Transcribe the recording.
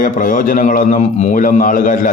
പ്രയോജനങ്ങളൊന്നും മൂലം നാളുകാരിൽ.